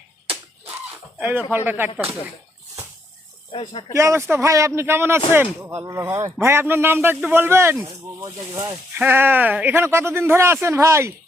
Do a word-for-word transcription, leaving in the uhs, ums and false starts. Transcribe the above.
এই যে ফলটা কাটতেছে। কি অবস্থা ভাই, আপনি কেমন আছেন? ভালো না ভাই। ভাই, আপনার নামটা একটু বলবেন? ভাই। হ্যাঁ, এখানে কতদিন ধরে আছেন ভাই?